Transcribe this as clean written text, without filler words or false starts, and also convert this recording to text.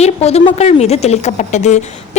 பொதுமக்கள் மீது தெளிக்கப்பட்டது.